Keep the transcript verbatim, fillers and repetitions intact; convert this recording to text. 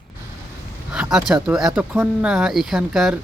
আচ্ছা, তো এতক্ষণ এখানকার।